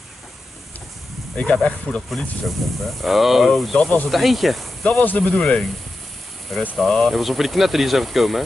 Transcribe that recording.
Ik heb echt het gevoel dat politie zo komt, hè. Oh, dat was het. Tijntje. Dat was de bedoeling. Rustig. Dat was op die knetter die zo gaat komen, hè.